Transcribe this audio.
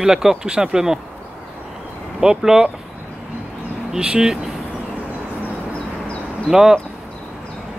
La corde tout simplement. Hop là, ici, là.